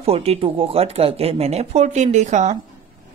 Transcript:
42 को कट करके मैंने 14 लिखा।